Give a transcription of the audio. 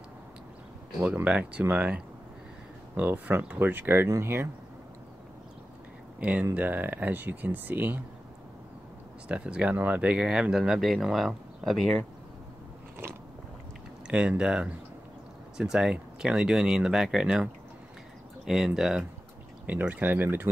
Welcome back to my little front porch garden here. And as you can see, stuff has gotten a lot bigger. I haven't done an update in a while up here. And since I can't really do any in the back right now, and indoors kind of in between.